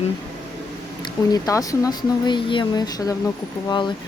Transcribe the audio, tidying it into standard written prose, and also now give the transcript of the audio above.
Унітаз у нас новий є, ми ще давно купували.